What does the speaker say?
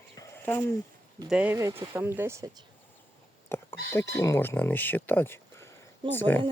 Там 9 і там 10. Так, от такі можна не считати. Ну, вони.